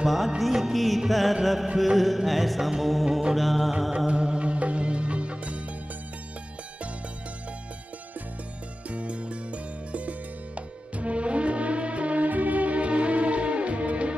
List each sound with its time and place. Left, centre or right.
0.0 s music: centre
4.1 s music: right
8.9 s music: right